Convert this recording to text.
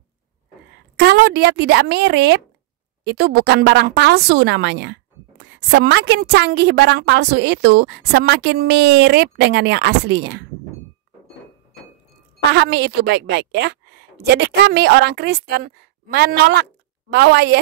Kalau dia tidak mirip, itu bukan barang palsu namanya. Semakin canggih barang palsu itu, semakin mirip dengan yang aslinya. Pahami itu baik-baik ya. Jadi kami orang Kristen menolak bahwa